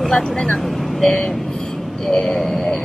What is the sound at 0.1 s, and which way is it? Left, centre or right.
Speech, centre.